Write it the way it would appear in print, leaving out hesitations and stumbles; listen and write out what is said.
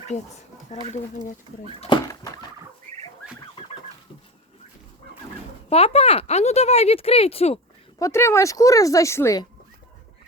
Капець, зараз буду виганяти курей. Папа, а ну давай відкрий цю. Потримаєш, кури ж зайшли.